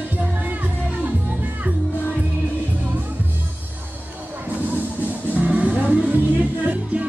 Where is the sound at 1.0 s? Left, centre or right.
Right.